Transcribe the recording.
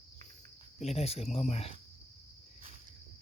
เป็นรายได้เสริมเข้ามา